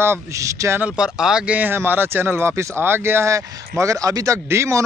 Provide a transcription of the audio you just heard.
Channel पर आ गए हैं, हमारा चैनल वापस आ गया है, मगर अभी तक डी।